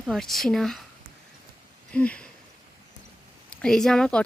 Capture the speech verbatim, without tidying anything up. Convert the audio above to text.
পারছি না। এই যে আমার।